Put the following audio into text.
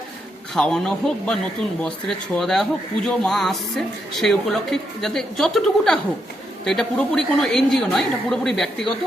খাওয়ানো হোক বা নতুন বস্ত্রের ছোঁয়া দেওয়া হোক, পুজো মা আসছে সেই উপলক্ষে যাতে যতটুকুটা হোক। তো এটা পুরোপুরি কোনো এনজিও নয়, এটা পুরোপুরি ব্যক্তিগত।